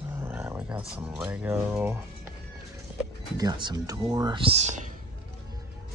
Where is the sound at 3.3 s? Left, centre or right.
Centre.